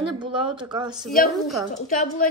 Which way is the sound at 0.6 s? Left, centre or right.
Centre.